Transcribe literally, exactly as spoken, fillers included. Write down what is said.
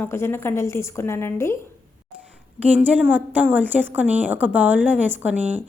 మొక్కజొన్న కండలు తీసుకున్నానండి. గింజలు మొత్తం ఒలిచేసుకొని ఒక బౌల్లో వేసుకొని.